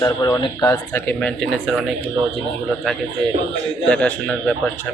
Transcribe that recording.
তারপরে অনেক কাজ থাকে, মেনটেনেন্সের অনেকগুলো জিনিসগুলো থাকে যে দেখাশোনার ব্যাপার।